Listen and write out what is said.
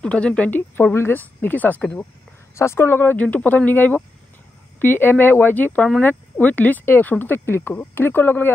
2024 বুলি just লিখি search কৰি দিব। চাৰ্চ কৰাৰ লগে লগে যোনটো প্ৰথম লিংক আহিব, PMAYG permanent wait list, এই অপশ্যনটোতে ক্লিক কৰিব। ক্লিক কৰাৰ লগে লগে।